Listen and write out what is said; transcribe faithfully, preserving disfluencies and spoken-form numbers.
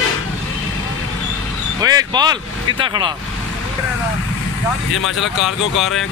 ओए इकबाल कितना खड़ा। ये माशाल्लाह कार्गो कर रहे हैं।